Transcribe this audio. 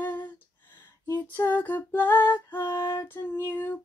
You took a black heart and you